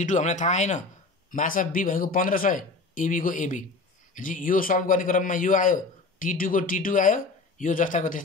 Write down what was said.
T2 हामीलाई थाहा छैन, mass of be भनेको 1500, एबीको एबी। भनेपछि यो सल्भ गर्ने क्रममा यो आयो, टी टूको टी टू आयो, यो जस्ताको त्यस्तै।